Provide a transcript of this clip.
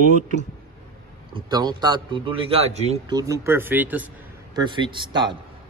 Outro. Então tá tudo ligadinho, tudo no perfeito estado.